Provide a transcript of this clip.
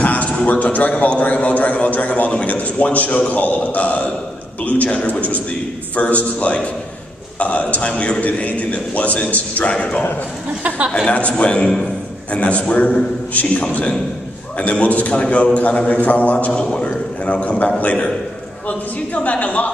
Past, we worked on Dragon Ball, Dragon Ball, Dragon Ball, Dragon Ball, and then we got this one show called Blue Gender, which was the first time we ever did anything that wasn't Dragon Ball. And that's where she comes in. And then we'll just kind of go kind of in chronological order, and I'll come back later. Well, because you come back a lot.